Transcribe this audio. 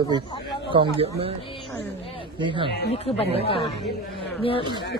กองเยอะมาก นี่ค่ะ นี่คือบรรยากาศเนี่ย.